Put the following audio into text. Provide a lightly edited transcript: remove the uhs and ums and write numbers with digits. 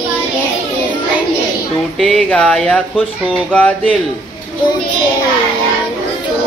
टूटेगा या खुश होगा दिल।